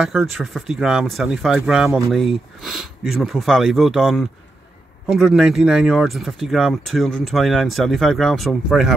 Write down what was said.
Records for 50 gram and 75 gram on the using my Profile Evo, done 199 yards and 50 gram, 229 75 gram, so I'm very happy.